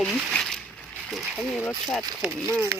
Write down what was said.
เขามีรสชาติขมมากเลย